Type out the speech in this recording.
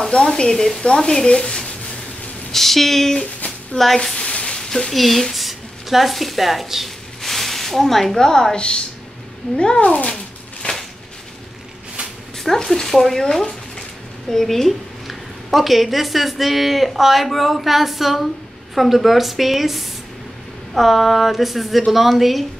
Don't eat it, don't eat it. She likes to eat plastic bag. Oh my gosh. No. It's not good for you, baby. Okay, this is the eyebrow pencil from the Burt's Bees. This is the Blondie.